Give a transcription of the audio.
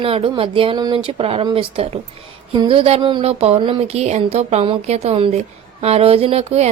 నాడు మధ్యాహ్నం నుంచి ప్రారంభిస్తారు. హిందూ ధర్మంలో పౌర్ణమికి ఎంతో ప్రాముఖ్యత ఉంది. ఆ రోజునకు.